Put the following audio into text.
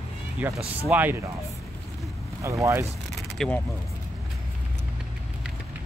You have to slide it off. Otherwise, it won't move.